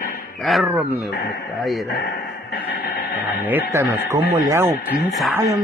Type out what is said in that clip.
Perro, amigos, me cae, la neta, amigos, ¿cómo le hago? ¿Quién sabe, amigos?